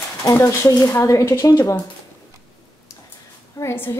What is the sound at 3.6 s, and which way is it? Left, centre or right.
Speech, left.